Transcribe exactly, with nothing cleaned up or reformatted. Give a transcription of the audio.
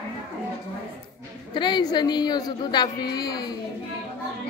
Três aninhos do Davi.